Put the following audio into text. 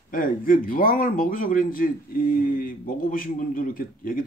예, 그 유황을 먹여서 그런지 이 먹어보신 분들 이렇게 얘기.